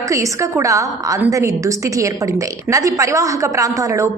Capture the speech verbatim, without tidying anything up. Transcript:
ఇసుక కూడా అందని దుస్థితి ఏర్పడింది. నది పరివాహక ప్రాంతాలలో.